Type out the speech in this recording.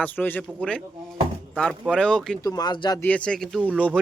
মাছ রয়েছে পুকুরে, তারপরেও কিন্তু মাছ যা দিয়েছে কিন্তু লোভনীয়।